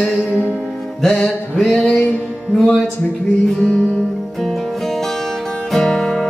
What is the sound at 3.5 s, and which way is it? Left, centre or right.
Music, centre.